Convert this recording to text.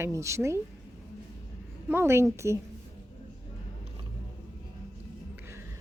Керамічний, маленький.